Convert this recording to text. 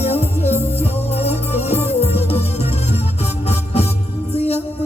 ยวถึงชมดู เสียง